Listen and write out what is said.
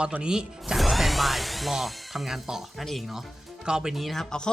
ตัวนี้จะ standby รอทำงานต่อนั่นเองเนาะก็ใบนี้นะครับเอาเข้า